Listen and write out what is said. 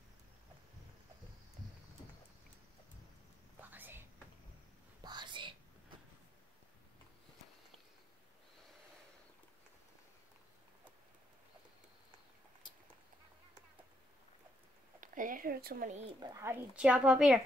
Pause it. Pause it. I just heard someone eat, but how do you jump up here?